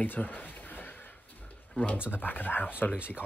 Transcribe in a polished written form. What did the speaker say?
Need to run to the back of the house so Lucy can't.